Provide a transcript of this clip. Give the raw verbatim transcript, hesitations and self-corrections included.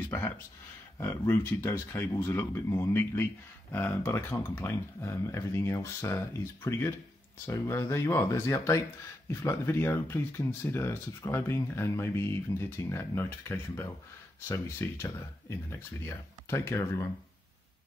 Perhaps uh, routed those cables a little bit more neatly, uh, but I can't complain. Um, everything else uh, is pretty good. So uh, there you are, there's the update. If you like the video, please consider subscribing and maybe even hitting that notification bell so we see each other in the next video. Take care, everyone.